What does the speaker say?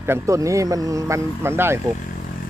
อย่างต้นนี้มันได้หก